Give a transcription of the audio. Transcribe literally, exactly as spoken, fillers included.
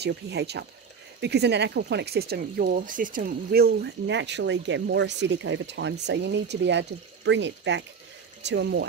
Your pH up. Because in an aquaponic system, your system will naturally get more acidic over time. So you need to be able to bring it back to a more